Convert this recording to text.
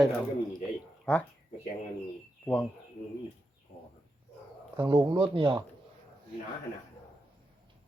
มันก็มีได้ ฮะ มาแข่งกัน พวง มีพอ ทางลงรถเนี่ย หนาขนาด